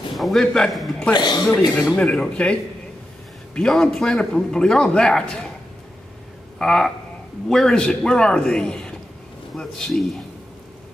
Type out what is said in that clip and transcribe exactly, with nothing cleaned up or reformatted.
I'll get back to the Planet Vermilion in a minute, okay? Beyond Planet, beyond that, uh, where is it? Where are they? Let's see.